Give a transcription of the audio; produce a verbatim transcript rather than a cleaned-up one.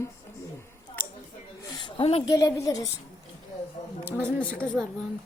Ama gelebiliriz. Ağzımda sakız var bu.